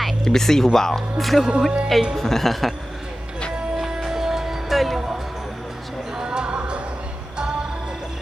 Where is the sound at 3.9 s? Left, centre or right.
Centre.